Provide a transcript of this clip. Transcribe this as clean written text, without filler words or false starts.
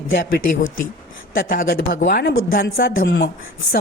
विद्यापीठे होती. तथागत भगवान बुद्धांचा धम्म.